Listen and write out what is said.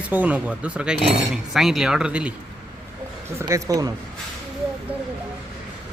पाहू नको आता, दुसरं काही घ्यायचं नाही. सांगितले, ऑर्डर दिली, दुसरं काहीच पाहू नको.